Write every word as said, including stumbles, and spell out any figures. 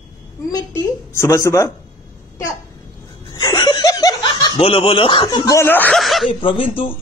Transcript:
मिट्टी। सुबह सुबह। बोलो बोलो बोलो। ए प्रवीण, तू।